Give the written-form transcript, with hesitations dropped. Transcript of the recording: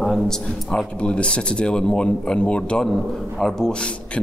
And arguably the Citadel and Moredun are both